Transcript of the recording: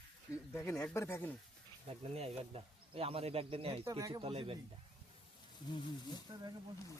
ব্যাগে নে, একবার ব্যাগে নে। ব্যাগটা নিয়ে আয়, ব্যাগটা। ওই আমার এই ব্যাগটা নিয়ে আয়, কিছু তলে ব্যাগটা।